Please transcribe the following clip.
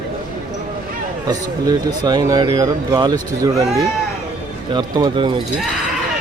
పసుపులేటి సాయి నాయుడు గారు draw list చూడండి, అర్థమవుతుంది మీకు.